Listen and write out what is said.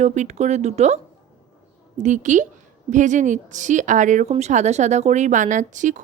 ওপিট করে দুটো দিকই ভেজে নিচ্ছি। আর এরকম সাদা সাদা করেই বানাচ্ছি।